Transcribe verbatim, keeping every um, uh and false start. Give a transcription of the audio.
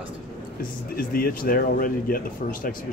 Is, is the itch there already to get the first exhibition?